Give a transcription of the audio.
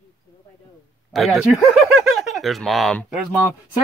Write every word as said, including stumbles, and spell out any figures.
I got you. There's mom. There's mom. Say